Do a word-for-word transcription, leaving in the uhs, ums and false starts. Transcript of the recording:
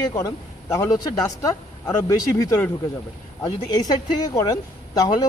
করেন তাহলে হচ্ছে ডাস্টটা আরও বেশি ভিতরে ঢুকে যাবে, আর যদি এই সাইড থেকে করেন তাহলে।